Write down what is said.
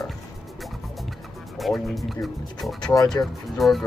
All you need to do is put Project Zorgo.